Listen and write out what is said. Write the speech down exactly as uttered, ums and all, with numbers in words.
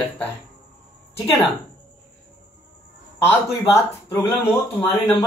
लगता है, ठीक है ना। और कोई बात प्रॉब्लम हो तो हमारे नंबर।